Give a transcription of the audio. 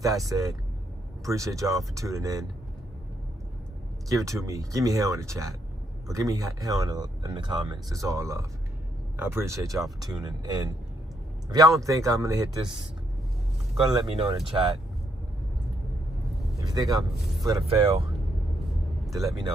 That said, appreciate y'all for tuning in. Give it to me. Give me hell in the chat. Or give me hell in the comments. It's all love. I appreciate y'all for tuning in. If y'all don't think I'm going to hit this, gonna let me know in the chat. If you think I'm going to fail, then let me know.